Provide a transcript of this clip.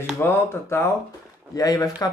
De volta, tal. E aí vai ficar